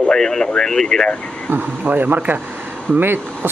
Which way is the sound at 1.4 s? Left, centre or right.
Right.